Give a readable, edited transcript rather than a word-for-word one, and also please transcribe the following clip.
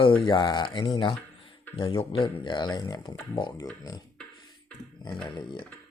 อย่าไอ้นี่นะ อย่ายกเลิกอย่าอะไรเนี่ย ผมก็บอกอยู่ในรายละเอียด